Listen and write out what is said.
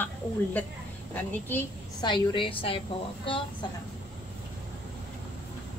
Ulet. Dan iki sayure saya bawa ke sana.